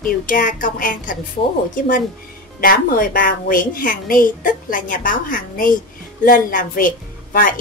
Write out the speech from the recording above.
Điều tra Công an thành phố Hồ Chí Minh đã mời bà Nguyễn Hàn Ni, tức là nhà báo Hàn Ni, lên làm việc và.